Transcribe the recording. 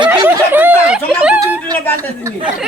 சும்மா குட்டி குட்டில பேசாத நீ.